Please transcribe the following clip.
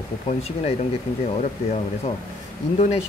뭐 번식이나 이런 게 굉장히 어렵대요. 그래서 인도네시아.